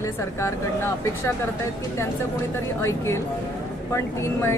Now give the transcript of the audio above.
सरकारकडनं अपेक्षा करतायत की त्यांचं कोणीतरी ऐकेल, पण 3 महिने.